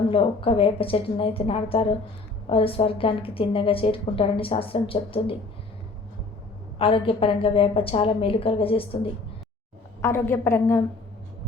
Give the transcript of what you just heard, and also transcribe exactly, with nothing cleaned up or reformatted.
ఒక్క వేప చెట్టునైతే నాటుతారో వారు స్వర్గానికి తిన్నగా చేరుకుంటారని శాస్త్రం చెప్తుంది. ఆరోగ్యపరంగా వేప చాలా మేలు కలుగజేస్తుంది. ఆరోగ్యపరంగా.